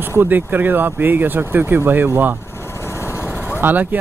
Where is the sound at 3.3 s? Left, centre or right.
Right.